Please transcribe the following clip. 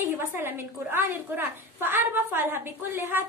وسلم من قرآن القرآن، فأربع فالها بكل حرف.